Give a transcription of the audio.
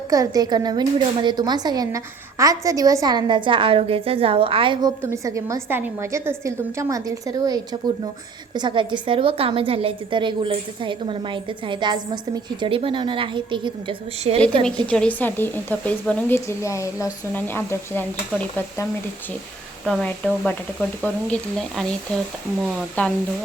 करते एका नवीन व्हिडिओमध्ये तुम्हा सगळ्यांना आजचा दिवस आनंदाचा, आरोग्याचा जावो. I hope तुम्ही सगळे मस्त आणि मजेत असतील. तुमच्यामधील सर्व इच्छा पूर्ण हो. तर सकाळची सर्व कामं झाले आहेत, तर रेग्युलरच आहे, तुम्हाला माहीतच आहे. तर आज मस्त मी खिचडी बनवणार आहे, तेही तुमच्यासोबत शेअर इथे मी खिचडीसाठी इथं पेस्ट बनवून घेतलेली आहे. लसूण आणि अद्रकची, त्यानंतर कढीपत्ता, मिरची, टोमॅटो, बटाटे कट करून घेतले आणि इथं तांदूळ.